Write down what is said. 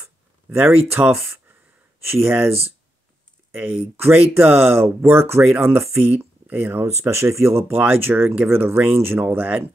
Very tough. She has a great work rate on the feet, you know, especially if you'll oblige her and give her the range and all that.